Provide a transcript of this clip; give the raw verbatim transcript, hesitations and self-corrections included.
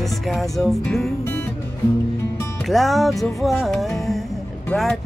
Skies of blue, clouds of white, bright.